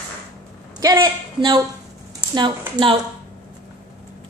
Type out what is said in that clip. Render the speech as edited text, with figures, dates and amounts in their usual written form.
Get it! No. No, no.